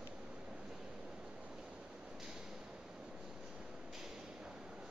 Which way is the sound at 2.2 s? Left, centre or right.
Centre.